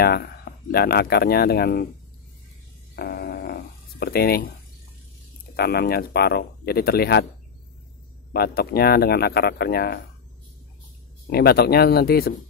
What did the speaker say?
Ya, dan akarnya dengan seperti ini, tanamnya separuh, jadi terlihat batoknya dengan akar-akarnya. Ini batoknya nanti.